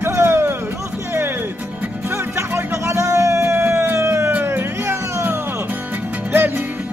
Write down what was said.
Los geht's! Schönen Tag euch noch alle! Ja! Berlin.